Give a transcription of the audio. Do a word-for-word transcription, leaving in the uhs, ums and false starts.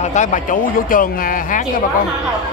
Tới bà chủ vũ trường hát đó bà con.